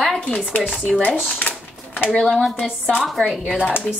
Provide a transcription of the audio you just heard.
Wacky Squish-Delish. I really want this sock right here. That would be